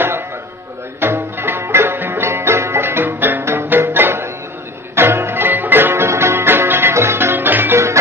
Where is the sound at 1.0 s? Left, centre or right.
Right.